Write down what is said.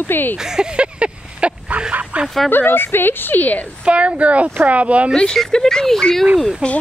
Pooping. Yeah, farm girls. Look how big she is. Farm girl problems. Like, she's going to be huge.